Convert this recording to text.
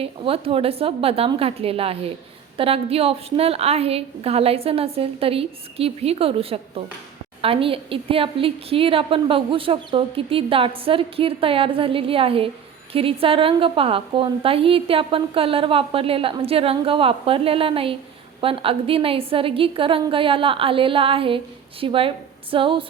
व थोडंसं बदाम घातलेलं आहे. तर अगदी ऑप्शनल आहे, घालायचं नसेल तरी स्किपही करू शकतो. आणि इथे आपली खीर आपण बघू शकतो किती दाटसर खीर तयार झालेली आहे. खिरीचा रंग पहा, कोणताही इथे आपण कलर वापरलेला म्हणजे रंग वापरलेला नाही, पण अगदी नैसर्गिक रंग याला आलेला आहे. शिवाय चव.